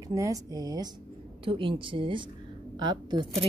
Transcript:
Thickness is 2 inches up to 3.